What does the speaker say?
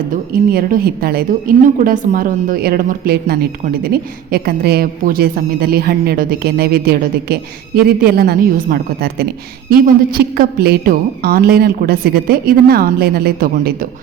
ಇನ್ನೆರಡು ಹಿತ್ತಾಳೆದು. ಇನ್ನೂ ಕೂಡ ಸುಮಾರು ಒಂದು 2-3 ಪ್ಲೇಟ್ ನಾನು ಇಟ್ಕೊಂಡಿದ್ದೀನಿ. ಯಾಕಂದರೆ ಪೂಜೆ ಸಮಯದಲ್ಲಿ ಹಣ್ಣು ಇಡೋದಕ್ಕೆ, ನೈವೇದ್ಯ ಇಡೋದಕ್ಕೆ ಈ ರೀತಿ ಎಲ್ಲ ನಾನು ಯೂಸ್ ಮಾಡ್ಕೋತಾ ಇರ್ತೀನಿ. ಈ ಒಂದು ಚಿಕ್ಕ ಪ್ಲೇಟು ಆನ್ಲೈನಲ್ಲಿ ಕೂಡ ಸಿಗುತ್ತೆ. ಇದನ್ನು ಆನ್ಲೈನಲ್ಲೇ ತೊಗೊಂಡಿದ್ದು.